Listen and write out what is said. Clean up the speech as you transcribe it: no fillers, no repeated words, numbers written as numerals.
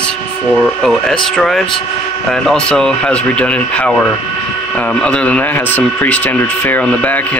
For OS drives, and also has redundant power. Other than that, has some pretty standard fare on the back.